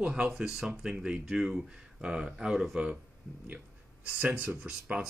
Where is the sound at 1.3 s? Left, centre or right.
Centre.